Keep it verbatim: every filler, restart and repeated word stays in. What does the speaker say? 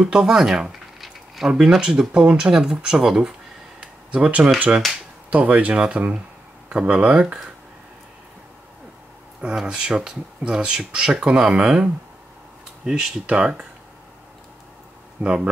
Lutowania, albo inaczej do połączenia dwóch przewodów. Zobaczymy, czy to wejdzie na ten kabelek. Zaraz się, od, zaraz się przekonamy. Jeśli tak, dobra.